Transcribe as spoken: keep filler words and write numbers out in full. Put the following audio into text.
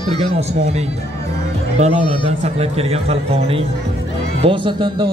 Turgan osmoning, balolardan saqlab kelgan qalqoning, Bosatanda.